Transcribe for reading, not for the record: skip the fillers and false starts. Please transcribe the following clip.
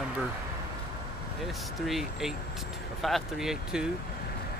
Number S38 or 5382.